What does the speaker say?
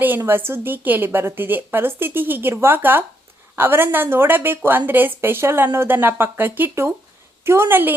ಎನ್ನುವ ಸುದ್ದಿ ಕೇಳಿ ಬರುತ್ತಿದೆ. ಪರಿಸ್ಥಿತಿ ಹೀಗಿರುವಾಗ ಅವರನ್ನ ನೋಡಬೇಕು ಅಂದ್ರೆ ಸ್ಪೆಷಲ್ ಅನ್ನೋದನ್ನ ಪಕ್ಕಕ್ಕಿಟ್ಟು ಕ್ಯೂನಲ್ಲಿ.